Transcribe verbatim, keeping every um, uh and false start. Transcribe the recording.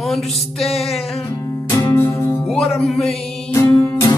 Understand what I mean?